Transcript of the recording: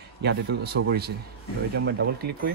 ইয়াত এইটো শ্ব' কৰিছে। তো এতিয়া মই ডাবল ক্লিক কৰিম।